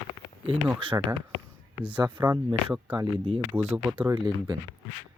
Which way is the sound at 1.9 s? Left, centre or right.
Centre.